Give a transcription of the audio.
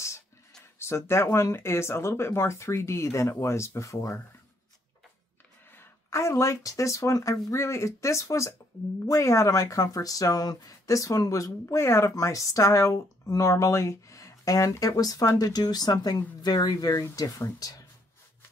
So that one is a little bit more 3D than it was before. I liked this one. This was way out of my comfort zone. This one was way out of my style normally, and it was fun to do something very, very different.